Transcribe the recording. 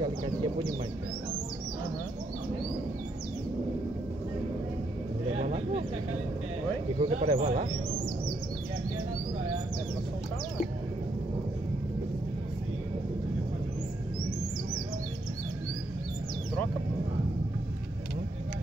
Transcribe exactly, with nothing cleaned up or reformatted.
Alicate é bom demais, cara. Aham. Não vou levar lá não. Oi? Ele falou que é pra levar lá? É pra soltar lá. Troca, pô. Hum?